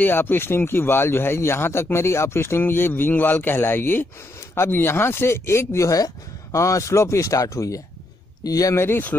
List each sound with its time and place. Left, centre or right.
0.0 s speech: left
5.9 s speech: left
8.7 s speech: left